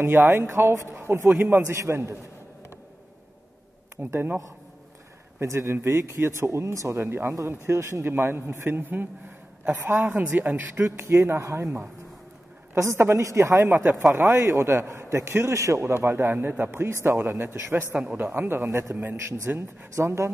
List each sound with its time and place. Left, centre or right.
0.0 s speech: right
1.4 s a man's voice: right
1.8 s speech: right
4.1 s a man's voice: right
5.4 s speech: right
7.0 s a man's voice: right
13.2 s a man's voice: right
18.7 s speech: right
19.5 s a man's voice: right
20.0 s speech: right